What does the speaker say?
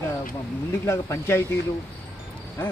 ముందుకులాగా పంచాయతీలు.